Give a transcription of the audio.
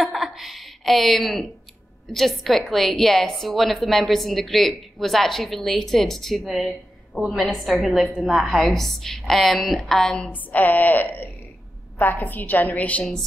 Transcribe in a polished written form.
Just quickly, yeah, so one of the members in the group was actually related to the old minister who lived in that house, and back a few generations.